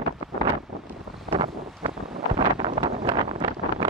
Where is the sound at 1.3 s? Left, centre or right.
Centre.